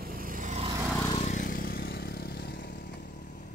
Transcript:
(no speech)